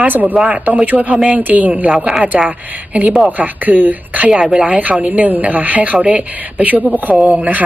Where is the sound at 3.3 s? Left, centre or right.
Right.